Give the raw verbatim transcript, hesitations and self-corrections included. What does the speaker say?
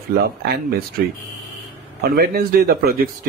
Love and mystery. On Wednesday, the project's